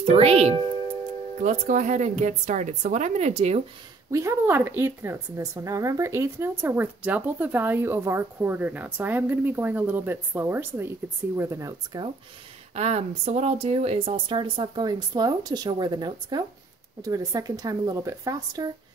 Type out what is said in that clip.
3. Let's go ahead and get started. So what I'm going to do, we have a lot of eighth notes in this one. Now remember, eighth notes are worth double the value of our quarter note. So I am going to be going a little bit slower so that you could see where the notes go. So what I'll do is I'll start us off going slow to show where the notes go. We'll do it a second time a little bit faster.